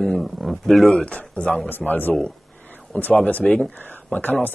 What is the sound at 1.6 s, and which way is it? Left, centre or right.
Speech, left.